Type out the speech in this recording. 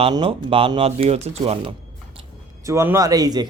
52, 52 আর 2 হচ্ছে 54, 54। আর এই যে।